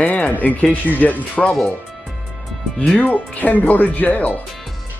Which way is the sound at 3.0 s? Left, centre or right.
Left.